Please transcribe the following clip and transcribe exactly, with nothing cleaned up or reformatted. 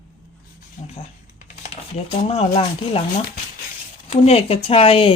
นะคะ เดี๋ยวต้องมาเอาล่างที่หลังเนาะ คุณเอกชัย